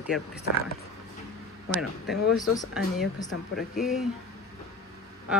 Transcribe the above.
Porque está mal. Bueno, tengo estos anillos que están por aquí.